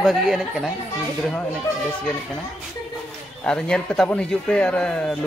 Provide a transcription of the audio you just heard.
ᱵᱷᱟᱹᱜᱤ ᱜᱮ ᱮᱱᱮᱡ ᱠᱟᱱᱟᱭ, ᱩᱱᱤ ᱜᱤᱫᱽᱨᱟᱹ ᱦᱚᱸ ᱮᱱᱮᱡ ᱵᱮᱥ ᱜᱮ ᱮᱱᱮᱡ ᱠᱟᱱᱟᱭ᱾ ᱟᱨ ᱧᱮᱞ ᱯᱮ ᱛᱟᱵᱚᱱ, ᱦᱤᱡᱩᱜ ᱯᱮ ᱟᱨ᱾